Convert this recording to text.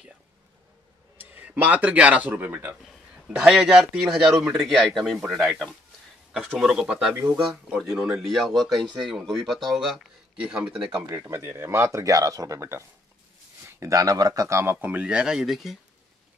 मात्र 1100 रुपये metre, 2500 3000 metre की item, imported item. कस्टमरों को पता भी होगा और जिन्होंने लिया होगा कहीं से उनको भी पता होगा कि हम इतने कम रेट में दे रहे हैं, मात्र 1100 रुपये मीटर। ये दाना वर्क का काम आपको मिल जाएगा। ये देखिए।